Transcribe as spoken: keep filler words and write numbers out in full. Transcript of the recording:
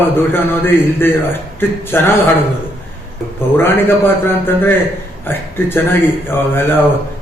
ದೋಷ ಅನ್ನೋದೇ ಇಲ್ಲದೆ ಇರೋ ಅಷ್ಟು ಚೆನ್ನಾಗಿ ಹಾಡೋದು ಅದು. ಪೌರಾಣಿಕ ಪಾತ್ರ ಅಂತಂದರೆ ಅಷ್ಟು ಚೆನ್ನಾಗಿ ಅವಾಗೆಲ್ಲ.